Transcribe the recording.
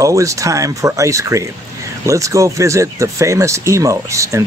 Always time for ice cream. Let's go visit the famous Imo's in